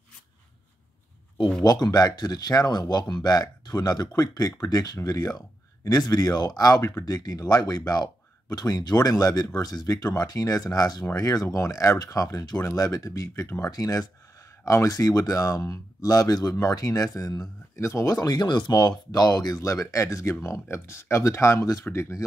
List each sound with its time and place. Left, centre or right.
1.6 s speech: left
7.1 s speech: left
17.7 s speech: left
18.2 s speech: left